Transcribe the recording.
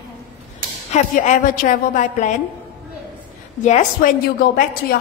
Have you ever traveled by plane? Yes. When you go back to your